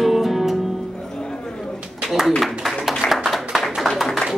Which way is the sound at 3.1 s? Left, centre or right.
Centre.